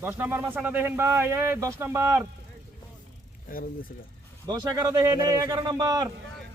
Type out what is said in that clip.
10 number মাছাটা দেখেন ভাই, এই 10 নাম্বার। 10 11 দেখেন, এই 11 নাম্বার।